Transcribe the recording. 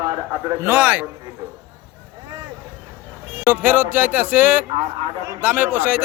9। ফেরত যাইতেছে, দামে পোষাইতে।